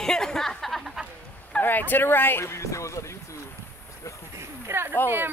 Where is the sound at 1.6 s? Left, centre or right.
Left.